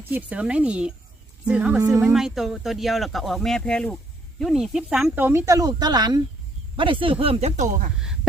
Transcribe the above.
ชีพเสริมในนี่ ซื้อเขาก็ซื้อใหม่ๆตัวเดียวแล้วก็ออกแม่แพร่ลูกอยู่นี่13ตัวมีแตะลูกตะหลาน ไม่ได้ซื้อเพิ่มจักโตค่ะ